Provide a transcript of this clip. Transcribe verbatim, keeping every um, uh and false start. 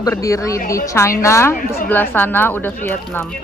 Berdiri di China, di sebelah sana udah Vietnam.